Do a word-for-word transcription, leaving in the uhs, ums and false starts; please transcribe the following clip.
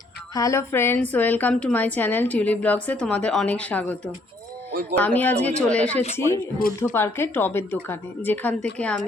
Hello friends, welcome to my channel Tulip ব্লগসে তোমাদের অনেক স্বাগত। আমি আজকে চলে এসেছি বুদ্ধ পার্কে টবের দোকানে, যেখান থেকে আমি।